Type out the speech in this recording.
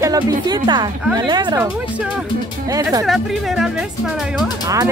Que los visita, me alegro. Mucho. Eso. Es la primera vez para yo. Ah,